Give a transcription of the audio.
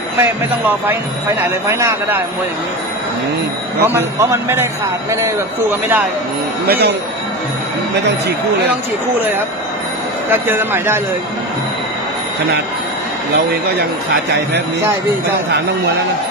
ไม่ต้องรอไฟต์ไหนเลยไฟต์หน้าก็ได้มวยอย่างนี้ เพราะมันไม่ได้ขาดไม่ได้แบบสู้กันไม่ได้ ไม่ต้องฉีกคู่เลย ไม่ต้องฉีกคู่เลยครับจะเจอกันใหม่ได้เลย ขนาดเราเองก็ยังคาใจแพ้นี้ ใช่พี่ ไม่ต้องถามนักมวยแล้วนะ